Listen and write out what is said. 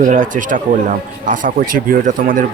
ধরার চেষ্টা করলাম। আশা করছি ভিডিওটা তোমাদের।